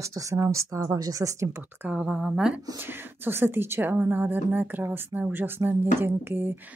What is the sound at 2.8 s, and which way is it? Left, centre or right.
A woman's voice, right.